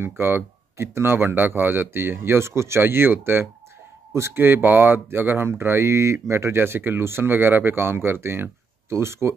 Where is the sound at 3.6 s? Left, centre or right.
Right.